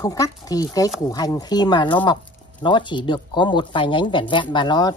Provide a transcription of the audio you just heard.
Không cắt thì cái củ hành khi mà nó mọc nó chỉ được có một vài nhánh vẻn vẹn và nó